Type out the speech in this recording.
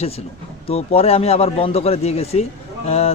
এসেছিল। তো পরে আমি আবার বন্ধ করে দিয়ে গেছি।